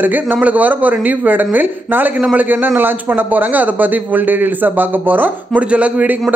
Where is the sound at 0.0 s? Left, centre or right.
Right.